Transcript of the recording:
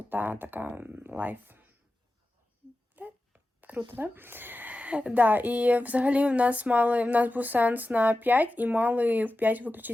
Та така life. Да? Круто, да? Да, і взагалі в нас був сеанс на 5 і мали в 5 виключити.